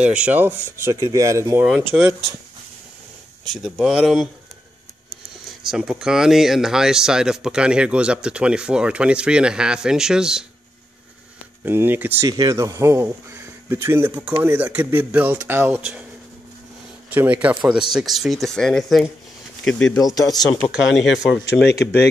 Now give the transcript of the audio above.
Shelf, so it could be added more onto it. See the bottom. Some Pukani, and the highest side of Pukani here goes up to 24 or 23 and a half inches. And you could see here the hole between the Pukani that could be built out to make up for the 6 feet, if anything. Could be built out some Pukani here for to make a big